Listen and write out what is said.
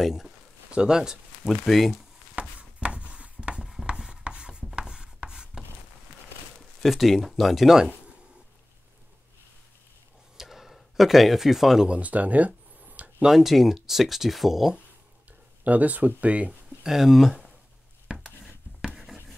So that would be 1599. Okay, a few final ones down here. 1964. Now this would be M.